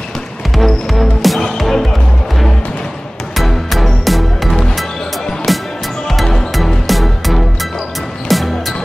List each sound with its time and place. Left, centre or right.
0.6 s music: centre
3.3 s music: centre